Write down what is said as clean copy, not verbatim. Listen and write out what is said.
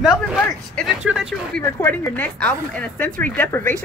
Melvin Murch, is it true that you will be recording your next album in a sensory deprivation